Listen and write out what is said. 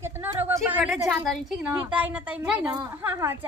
कितना रउआ ठीक बाटे, जा तानी, ठीक ना? हिताई ना ताई। जाई ना। हां।